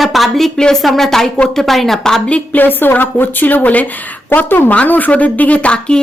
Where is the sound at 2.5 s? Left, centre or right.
Left.